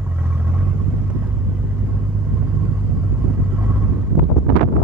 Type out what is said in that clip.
(no speech)